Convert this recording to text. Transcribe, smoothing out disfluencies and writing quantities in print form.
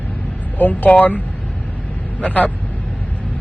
องค์กร นะครับ